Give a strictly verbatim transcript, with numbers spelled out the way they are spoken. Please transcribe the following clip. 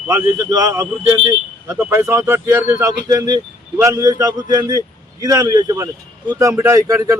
వాళ్ళు చేసిన అభివృద్ధి ఏంది? గత పది సంవత్సరాలు టీఆర్ చేసిన అభివృద్ధి ఏంది? ఇవాళ నువ్వు చేసిన అభివృద్ధి ఏంది? ఇదా నువ్వు చేసే పని? చూద్దాం బిడ్డ, ఇక్కడికి.